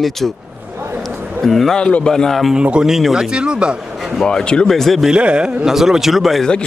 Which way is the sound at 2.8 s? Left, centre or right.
Centre.